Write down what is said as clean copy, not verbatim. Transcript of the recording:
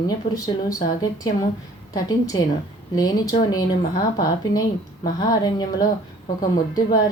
పుణ్యపురుషులు సాంగత్యము తటించెను. లేనిచో నేను మహాపాపినై మహా అరణ్యములో ఒక మొద్దుబారిన.